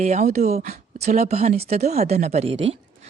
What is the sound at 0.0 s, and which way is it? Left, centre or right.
A woman's voice, right.